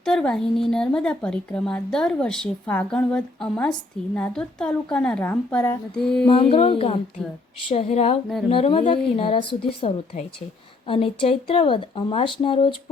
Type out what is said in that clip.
ઉત્તર વાહિની નર્મદા પરિક્રમા દર વર્ષે ફાગણ વદ અમાસથી નાંદોદ તાલુકાના રામપરા માંગરોળ ગામથી શહેરાવ નર્મદા કિનારા સુધી શરૂ થાય છે અને ચૈત્ર વદ અમાસના રોજ.